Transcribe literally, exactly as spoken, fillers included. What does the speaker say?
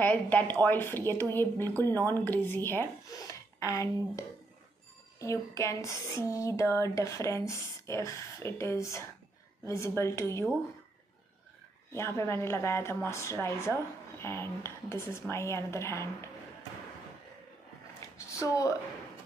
है that oil free है, तो ये बिल्कुल नॉन ग्रीजी है and you can see the difference if it is visible to you. यहाँ पे मैंने लगाया था moisturizer and this is my another hand. So.